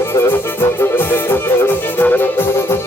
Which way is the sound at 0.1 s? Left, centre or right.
Left.